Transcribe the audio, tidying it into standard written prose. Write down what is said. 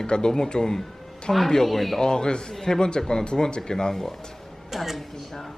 그러니까 너무 좀 텅 비어 보인다. 그래서 세 번째 거는 두 번째 게 나은 것 같아. 다른 느낌이다.